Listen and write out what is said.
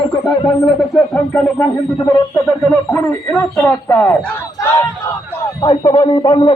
কোথায় বাংলাদেশের সংখ্যালঘু হিন্দুদের অত্যাচার কেন? খুনি ইউনূস জবাব দাও। তাই তো বলি বাংলা।